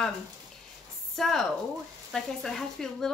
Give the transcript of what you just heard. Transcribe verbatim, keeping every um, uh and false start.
Um, so, like I said, I have to be a little